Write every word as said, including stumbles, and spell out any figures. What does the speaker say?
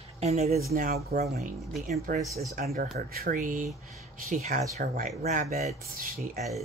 And it is now growing. The Empress is under her tree. She has her white rabbits. She is.